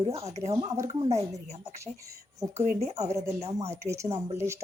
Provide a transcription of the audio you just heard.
ഒരു ആഗ്രഹം അവർക്കും ഉണ്ടായിരുന്നിരിക്കാം. പക്ഷേ നമുക്ക് വേണ്ടി അവരതെല്ലാം മാറ്റിവെച്ച് നമ്മളുടെ ഇഷ്ടം.